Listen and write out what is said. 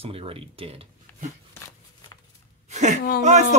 Somebody already did. Oh, it's the